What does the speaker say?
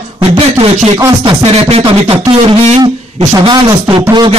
hogy betöltsék azt a szerepet, amit a törvény és a választópolgár.